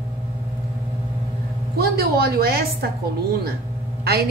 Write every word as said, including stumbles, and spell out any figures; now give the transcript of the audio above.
Quando eu olho esta coluna, a